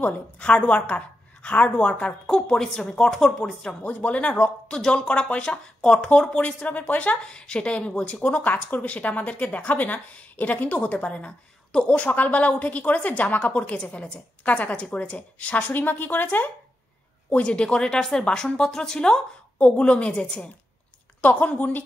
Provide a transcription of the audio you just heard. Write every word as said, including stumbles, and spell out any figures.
বলে, hard worker, hard worker, খুব পরিশ্রমী, কঠোর পরিশ্রম। ওই বলে না রক্ত জল করা পয়সা, কঠোর পরিশ্রমের পয়সা, সেটাই আমি বলছি। কোনো কাজ করবে সেটা আমাদেরকে দেখাবে না, এটা কিন্তু হতে পারে না। তো ও সকালবেলা উঠে কি করেছে, জামা কাপড় কেচে ফেলেছে, কাচাকাচি করেছে। শাশুড়ি মা কি করেছে, ওই যে ডেকোরেটার্সের বাসনপত্র ছিল ওগুলো মেজেছে। তখন গুন্ডি।